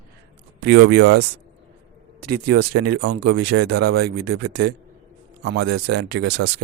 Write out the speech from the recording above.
প্রিয় ভিউয়ার্স, তৃতীয় শ্রেণীর অঙ্ক বিষয়ে ধারাবাহিক ভিডিও পেতে আমাদের চ্যানেলটিকে সাবস্ক্রাইব।